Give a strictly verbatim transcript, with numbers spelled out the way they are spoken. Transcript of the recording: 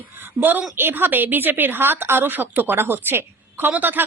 বরং এভাবে বিজেপির হাত আরও শক্ত করা হচ্ছে। ক্ষমতা থাক।